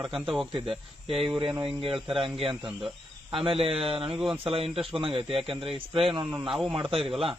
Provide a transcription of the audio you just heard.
ಮಾಡ್ಕೊಂತ ಹೋಗ್ತಿದ್ದೆ. ಏ, ಇವ್ರೇನೋ ಹಿಂಗೆ ಹೇಳ್ತಾರೆ ಹಂಗೆ ಅಂತಂದು. ಆಮೇಲೆ ನನಗೂ ಒಂದ್ಸಲ ಇಂಟ್ರೆಸ್ಟ್ ಬಂದಂಗೈತೆ. ಯಾಕೆಂದ್ರೆ ಈ ಸ್ಪ್ರೇ ನಾವು ಮಾಡ್ತಾ ಇದೀವಲ್ಲ.